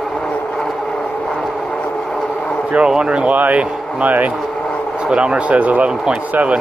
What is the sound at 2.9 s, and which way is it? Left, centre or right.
Speech, centre.